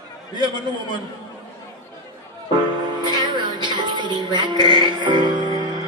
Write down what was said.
Yeah, man, no man. Tarot Chastity Records.